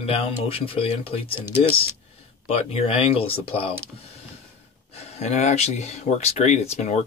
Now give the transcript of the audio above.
Down motion for the end plates, and this button here angles the plow, and it actually works great. It's been working.